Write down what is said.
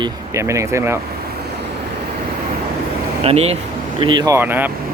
เปลี่ยนไปหนึ่งเส้นแล้ว อันนี้วิธีถอดนะครับ